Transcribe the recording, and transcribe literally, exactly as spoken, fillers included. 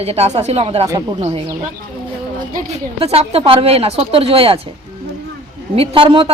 যেটা আশা ছিল আমাদের আশা পূর্ণ হয়ে গেল। তো চাপতে পারবেই না, সত্যর জয় আছে, মিথ্যার মত।